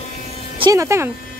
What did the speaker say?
Chino, téngame.